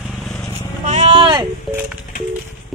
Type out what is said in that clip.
Mày ơi.